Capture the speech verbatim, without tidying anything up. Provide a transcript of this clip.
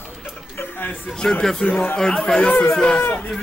Sean qui est absolument on fire ce soir.